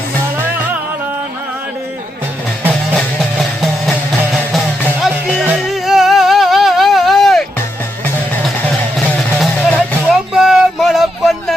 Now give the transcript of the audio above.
மலையாள நாடு. மழை பண்ண.